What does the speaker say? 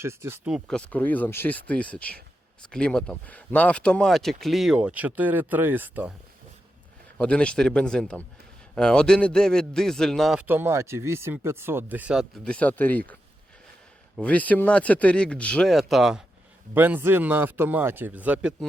Шестиступка з круїзом 6 тисяч з кліматом. На автоматі Clio 4300. 1,4 бензин там. 1,9 дизель на автоматі 8500, 10 рік. 18 рік Джета, бензин на автоматі за 15.